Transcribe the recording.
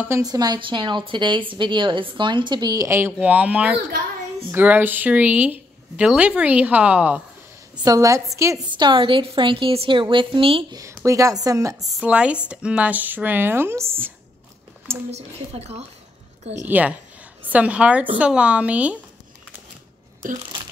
Welcome to my channel. Today's video is going to be a Walmart grocery delivery haul. So let's get started. Frankie is here with me. We got some sliced mushrooms. Mom, is it okay if I cough? Yeah. Some hard salami.